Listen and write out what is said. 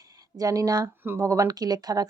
জানি না ভগবান কী লেখা রাখছে।